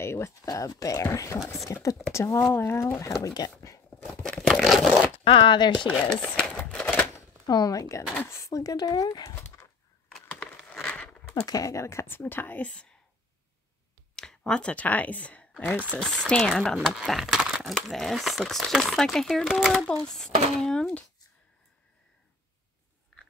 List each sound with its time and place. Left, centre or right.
0.0 s a sound: left
0.5 s speech: left
4.1 s a sound: centre
5.2 s speech: left
5.9 s a sound: centre
6.8 s a sound: centre
7.4 s speech: left
11.3 s speech: left; by 12.9 s centre
14.1 s speech: centre
16.0 s speech: centre
16.9 s speech: centre
17.7 s speech: centre